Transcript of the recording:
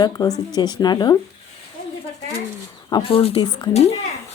కోసి ఇచ్చేసినాడు. ఆ పూలు తీసుకొని.